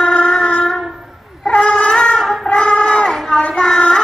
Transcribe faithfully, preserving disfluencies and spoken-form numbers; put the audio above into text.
ប្រប្រែងឲ្យឡា។